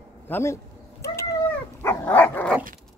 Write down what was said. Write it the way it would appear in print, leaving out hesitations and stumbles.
Come in.